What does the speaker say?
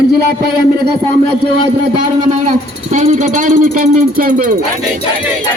వెనిజులాపై America సామ్రాజ్యవాదుల దారుణమైన సైనిక దాడిని ఖండించండి.